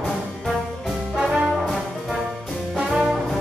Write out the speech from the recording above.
(no speech)